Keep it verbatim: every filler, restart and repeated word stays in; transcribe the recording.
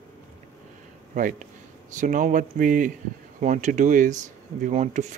Right, so now what we want to do is we want to